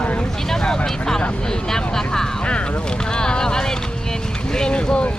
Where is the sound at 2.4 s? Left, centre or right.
Left.